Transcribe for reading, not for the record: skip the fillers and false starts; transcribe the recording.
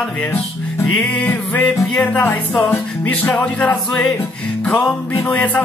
Wiesz i wypierdalaj stąd. Miszka chodzi teraz zły, kombinuje cały.